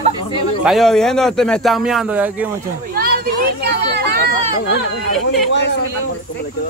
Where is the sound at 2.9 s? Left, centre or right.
Right.